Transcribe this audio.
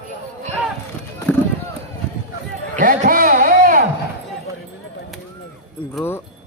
కేక! బ్రో.